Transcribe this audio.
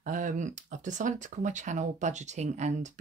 I've decided to call my channel Budgeting and